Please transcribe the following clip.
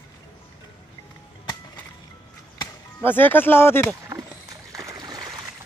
बस एकच लावा तिथं.